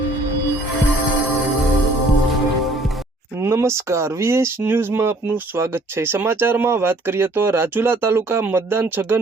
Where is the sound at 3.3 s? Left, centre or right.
Right.